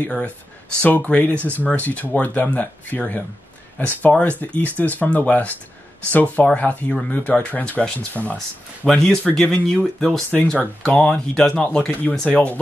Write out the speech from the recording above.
The earth, so great is his mercy toward them that fear him. As far as the east is from the west, so far hath he removed our transgressions from us. When he has forgiven you, those things are gone. He does not look at you and say, oh,